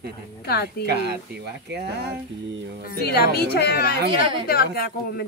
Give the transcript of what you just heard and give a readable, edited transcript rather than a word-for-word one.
Katy. Katy va a quedar. Katy, si la bicha ya va a decir algo, usted va a quedar como.